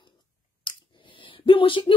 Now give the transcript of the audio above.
Bí mo ṣe ní.